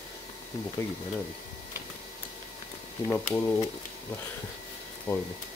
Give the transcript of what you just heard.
Ini buka gimana nih? 50. Oh, ini.